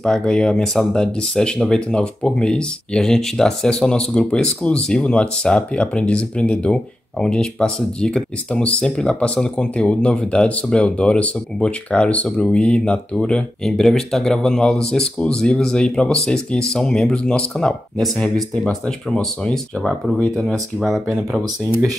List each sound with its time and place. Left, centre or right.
0.0 s speech: centre
19.5 s speech: centre